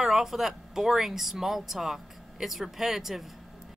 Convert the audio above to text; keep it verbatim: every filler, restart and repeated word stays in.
Off with that boring small talk. It's repetitive.